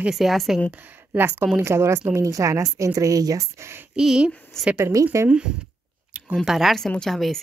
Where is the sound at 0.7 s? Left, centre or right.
Right.